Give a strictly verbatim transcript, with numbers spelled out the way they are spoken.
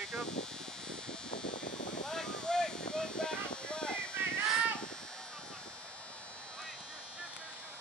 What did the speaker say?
Jacob. Relax, break. Going back on the left.